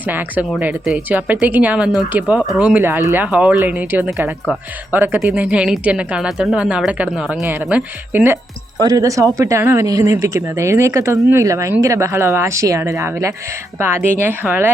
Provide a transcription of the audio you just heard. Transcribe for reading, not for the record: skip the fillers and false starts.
സ്നാക്സും കൂടെ എടുത്ത് വെച്ചു. അപ്പോഴത്തേക്ക് ഞാൻ വന്ന് നോക്കിയപ്പോൾ റൂമിൽ ആളില്ല, ഹാളിൽ എണീറ്റ് വന്ന് കിടക്കുക. ഉറക്കത്തിൽ നിന്ന് എന്നെ എണീറ്റ് എന്നെ കാണാത്തതുകൊണ്ട് വന്ന് അവിടെ കിടന്ന് ഉറങ്ങായിരുന്നു. പിന്നെ ഒരുവിധം സോപ്പിട്ടാണ് അവൻ എഴുന്നേൽപ്പിക്കുന്നത്. എഴുന്നേക്കത്തൊന്നുമില്ല, ഭയങ്കര ബഹളം വാശിയാണ് രാവിലെ. അപ്പോൾ ആദ്യം ഞാൻ അവളെ.